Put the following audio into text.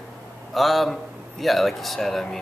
Yeah, like you said, I mean,